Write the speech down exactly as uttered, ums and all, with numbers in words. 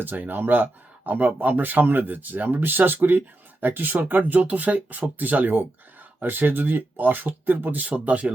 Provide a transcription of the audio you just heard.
চাই না। আমরা আমরা আমরা সামনে দিচ্ছি। আমরা বিশ্বাস করি, একটি সরকার যত শক্তিশালী হোক, আর সে যদি অসত্যের প্রতি শ্রদ্ধাশীল।